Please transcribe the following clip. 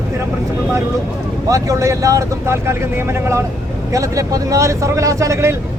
സ്ഥിരം പ്രിൻസിപ്പൽമാരുള്ളൂ. ബാക്കിയുള്ള എല്ലായിടത്തും താൽക്കാലിക നിയമനങ്ങളാണ്. കേരളത്തിലെ 14 സർവകലാശാലകളിൽ.